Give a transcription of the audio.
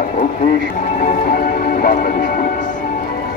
Bangladesh police.